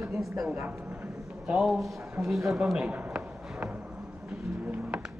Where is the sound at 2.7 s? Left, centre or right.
Centre.